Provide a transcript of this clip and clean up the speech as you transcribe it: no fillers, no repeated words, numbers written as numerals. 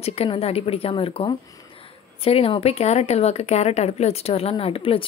Chicken வந்து அடி பிடிக்காமல் இருக்கும். சரி, நம்ம போய் கேரட் அல்வாக்கு கேரட் அடுப்பில் வச்சுட்டு வரலாம்னு அடுப்பில் வச்சு.